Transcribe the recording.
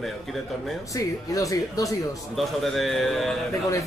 Kit de torneo. Sí, y dos y dos y dos. Dos sobres de. De colección.